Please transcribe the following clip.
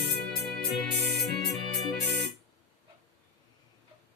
(no speech)